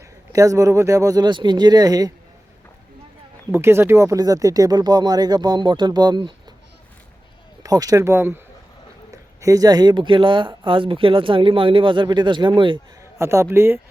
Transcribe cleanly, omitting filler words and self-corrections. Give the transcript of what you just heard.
त्याचबरोबर त्या बाजूला पिंजिरी आहे, बुकेसाठी वापरली जाते. Table palm, areca palm, bottle palm, foxtail palm हे जे आहे बुकेला, आज बुकेला चांगली मागणी बाजारपेठेत असल्यामुळे आता आपली.